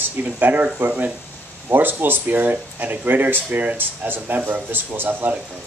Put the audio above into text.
Even better equipment, more school spirit, and a greater experience as a member of this school's athletic program.